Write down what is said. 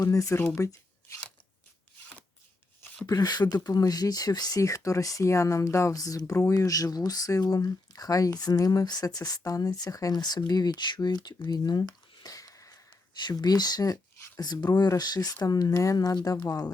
Не зробить. Прошу, допоможіть, щоб всі, хто росіянам дав зброю, живу силу, хай з ними все це станеться, хай на собі відчують війну, щоб більше зброю рашистам не надавали.